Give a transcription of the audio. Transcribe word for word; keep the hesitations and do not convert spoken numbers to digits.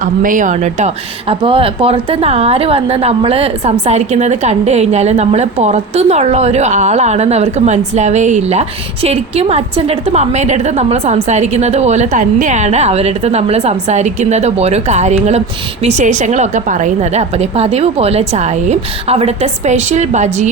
അമ്മയുമാണ് കേട്ടോ. അപ്പോൾ പുറത്തുനിന്ന് ആര് വന്ന് നമ്മൾ സംസാരിക്കുന്നത് കണ്ടു കഴിഞ്ഞാൽ നമ്മൾ പുറത്തുനിന്നുള്ള ഒരു ആളാണെന്ന് അവർക്ക് മനസ്സിലാവേയില്ല. ശരിക്കും അച്ഛന്റെ അടുത്തും അമ്മേന്റെ അടുത്തും നമ്മൾ സംസാരിക്കുന്നത് പോലെ തന്നെയാണ് അവരുടെ അടുത്ത് നമ്മൾ സംസാരിക്കുന്നതും ഓരോ കാര്യങ്ങളും വിശേഷങ്ങളും ഒക്കെ പറയുന്നത്. അപ്പോൾ ദേ പതിവ് പോലെ ചായയും അവിടുത്തെ സ്പെഷ്യൽ ബജിയും.